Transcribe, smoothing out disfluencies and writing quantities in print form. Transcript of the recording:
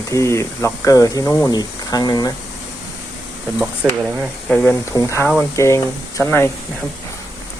ที่ล็อกเกอร์ที่นู่นอีกครั้งหนึ่งนะ เป็นบ็อกเซอร์อะไรไหมเป็นถุงเท้ากางเกงชั้นในนะครับ